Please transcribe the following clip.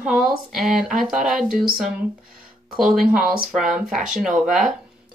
Hauls, and I thought I'd do some clothing hauls from Fashionova.